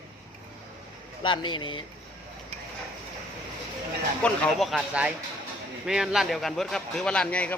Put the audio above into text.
ร้านนี้นี่ คนเขาบ่ขาดสาย แม่นร้านเดียวกันเบิดครับถือว่าร้านใหญ่ครับ